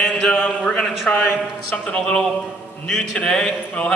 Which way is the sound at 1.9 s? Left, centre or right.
Centre.